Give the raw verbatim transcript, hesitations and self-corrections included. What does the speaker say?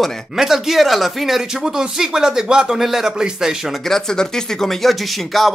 Metal Gear alla fine ha ricevuto un sequel adeguato nell'era PlayStation, grazie ad artisti come Yoji Shinkawa.